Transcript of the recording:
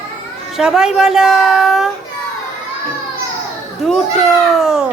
সবাই বলো। দুটো।